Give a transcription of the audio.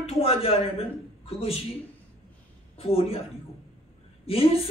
통하지 않으면 그것이 구원이 아니고 예수.